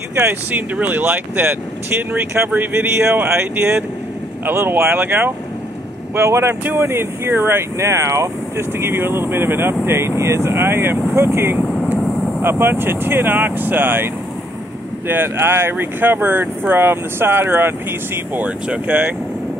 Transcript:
You guys seem to really like that tin recovery video I did a little while ago. Well, what I'm doing in here right now, just to give you a little bit of an update, is I am cooking a bunch of tin oxide that I recovered from the solder on PC boards, okay?